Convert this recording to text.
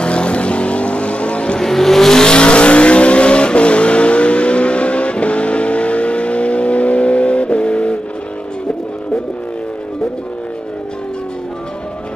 (no speech)